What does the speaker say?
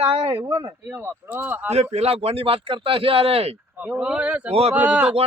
આયા એવું ને. એ વાપરો. એ પેલા ગોળની વાત કરતા છે અરે. વાપરો, એ ઓ પેલો બીજો ગોળ.